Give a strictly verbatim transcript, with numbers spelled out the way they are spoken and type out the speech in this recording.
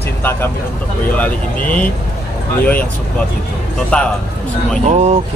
Cinta kami untuk Boyolali ini, beliau yang support itu total semuanya. Oh.